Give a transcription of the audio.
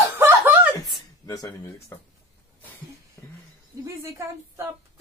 That's when the music stopped. The music can't stop.